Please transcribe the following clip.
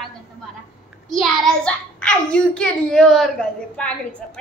स्वागत हमारा प्यारा सा आयु के लिए और गाइस पागड़ी।